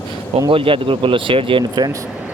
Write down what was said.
ఒంగోలు జాతి గ్రూపుల్లో షేర్ చేయండి ఫ్రెండ్స్.